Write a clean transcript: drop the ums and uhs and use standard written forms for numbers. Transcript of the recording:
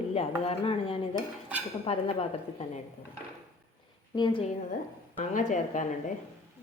ഇല്ല, അത് കാരണമാണ് ഞാനിത് ഇപ്പം പരന്ന പാത്രത്തിൽ തന്നെ എടുത്തത്. ഇനി ഞാൻ ചെയ്യുന്നത് മാങ്ങ ചേർക്കാനുണ്ട്.